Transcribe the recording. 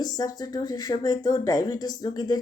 Substitute হিসেবে তো diabetes রোগীদের।